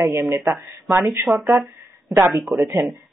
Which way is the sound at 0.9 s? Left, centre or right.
Right.